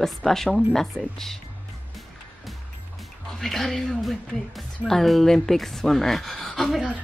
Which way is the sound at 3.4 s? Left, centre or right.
Centre.